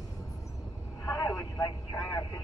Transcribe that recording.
Hi, would you like to try our fish?